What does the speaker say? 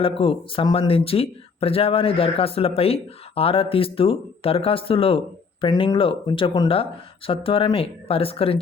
సంబంధించి ప్రజావాణి దరఖాస్తులపై ఆరా తీస్తూ దరఖాస్తులు పెండింగ్లో ఉంచకుండా సత్వరమే పరిష్కరించాలని.